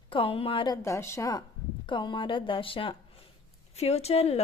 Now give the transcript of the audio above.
కౌమార దశ, కౌమార దశ. ఫ్యూచర్.